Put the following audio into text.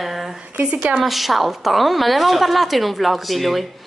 Che si chiama Shelton, ma ne avevamo parlato in un vlog di lui.